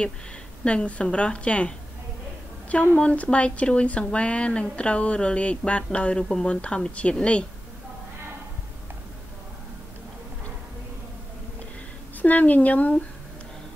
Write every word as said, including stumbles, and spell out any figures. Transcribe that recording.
និងសម្រស់ចាស់។ ចុះមុនស្បែកជ្រួញសង្វារនឹងត្រូវរលាយបាត់ដោយរូបមន្តធម្មជាតិនេះ។ ស្នាមញញឹម។